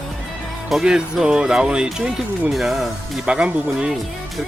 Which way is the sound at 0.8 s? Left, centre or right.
Centre.